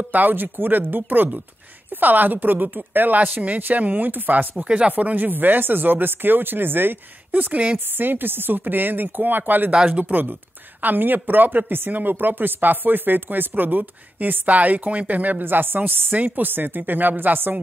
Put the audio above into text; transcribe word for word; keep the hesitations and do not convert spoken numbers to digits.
Total de cura do produto. E falar do produto Elastiment é muito fácil, porque já foram diversas obras que eu utilizei e os clientes sempre se surpreendem com a qualidade do produto. A minha própria piscina, o meu próprio spa foi feito com esse produto e está aí com impermeabilização cem por cento, impermeabilização.